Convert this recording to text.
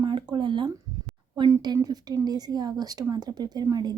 ಮಾಡ್ಕೊಳ್ಳಲ್ಲ. ಒಂದು 10-15 ಡೇಸಿಗೆ ಆಗೋಷ್ಟು ಮಾತ್ರ ಪ್ರಿಪೇರ್ ಮಾಡಿದ್ದೆ.